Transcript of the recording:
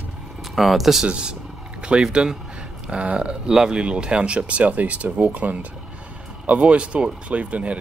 This is Clevedon, lovely little township southeast of Auckland. I've always thought Clevedon had a